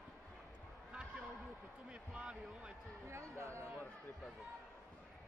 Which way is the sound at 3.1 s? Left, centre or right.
Right.